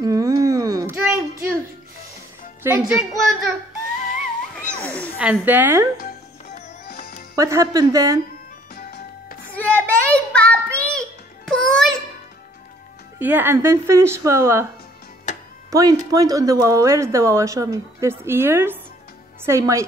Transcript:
Drink juice. Drink juice. And drink water. And then? What happened then? Swimming, puppy, pool. Yeah, and then finish Wawa. Point on the Wawa. Where is the Wawa? Show me. There's ears. Say my